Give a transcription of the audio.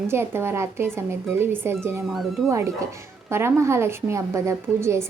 ಸಂಜೆ ಅಥವಾ ರಾತ್ರಿಯ ಸಮಯದಲ್ಲಿ ವಿಸರ್ಜನೆ ಮಾಡುವುದು ವಾಡಿಕೆ. ವರಮಹಾಲಕ್ಷ್ಮಿ ಹಬ್ಬದ ಪೂಜೆಯ.